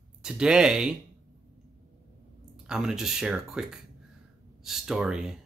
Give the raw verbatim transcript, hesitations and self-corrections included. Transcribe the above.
Today, I'm gonna just share a quick story.